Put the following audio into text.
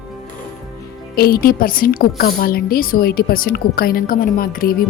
80% cook అవ్వాలండి. So 80% cook అయినాక మనం ఆ గ్రేవీ.